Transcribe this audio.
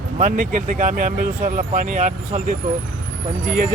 मान्य केलं की आम्ही आंबेजोगाई शहराला पाणी 8 दिवसाला देतो, पण जी.